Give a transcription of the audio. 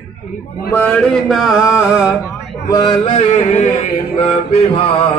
मणिना वलयेन Vibha.